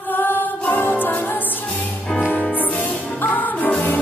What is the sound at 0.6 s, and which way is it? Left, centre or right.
Music, left.